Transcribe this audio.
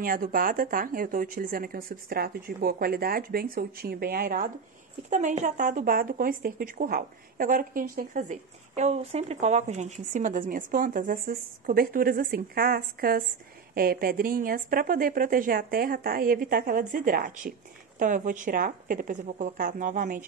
Adubada, tá? Eu tô utilizando aqui um substrato de boa qualidade, bem soltinho, bem aerado, e que também já tá adubado com esterco de curral. E agora o que a gente tem que fazer? Eu sempre coloco, gente, em cima das minhas plantas, essas coberturas assim, cascas, pedrinhas, pra poder proteger a terra, tá? E evitar que ela desidrate. Então, eu vou tirar, porque depois eu vou colocar novamente.